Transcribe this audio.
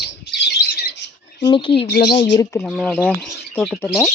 இன்றைக்கி இவ்வளோ தான் இருக்குது நம்மளோட தோட்டத்தில்.